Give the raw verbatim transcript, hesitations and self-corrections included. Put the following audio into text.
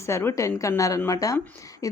టెన్కి అన్నారనమాట.